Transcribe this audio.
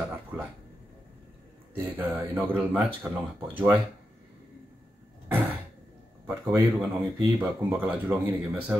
Arpulai. Te ka inaugural match kan long hapo Juai. Pat kawai rungan ong ipi ba kumba kala julong hini ke MSL.